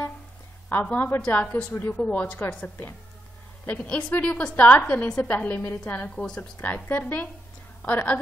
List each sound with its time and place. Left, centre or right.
0.7 s a woman's voice: left
6.6 s a woman's voice: left